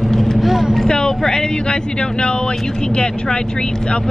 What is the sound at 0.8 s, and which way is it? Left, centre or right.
Speech, left.